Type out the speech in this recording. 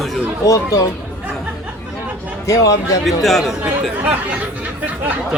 Oldu. Teo amcanın Bitti abi, bitti.